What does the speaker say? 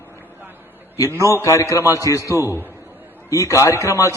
ఎన్నో కార్యక్రమాలు చేస్తూ ఈ కార్యక్రమాలు.